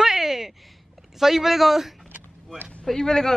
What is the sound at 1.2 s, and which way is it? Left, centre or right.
Speech, centre.